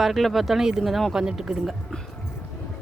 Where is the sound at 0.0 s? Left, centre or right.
Centre.